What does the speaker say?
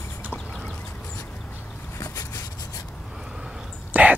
That.